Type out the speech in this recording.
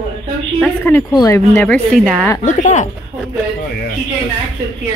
That's kind of cool. I've never seen that. Look at that. Oh, yeah. TJ Maxx.